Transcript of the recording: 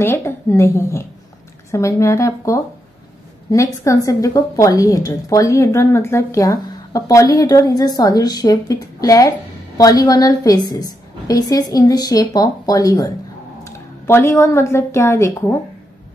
नहीं है। समझ में आ रहा है आपको? नेक्स्ट कंसेप्ट देखो, पॉलीहेड्रॉन। पॉलीहेड्रॉन मतलब क्या? A polyhedron is a solid shape with flat polygonal faces in the shape of polygon. Polygon मतलब क्या है देखो,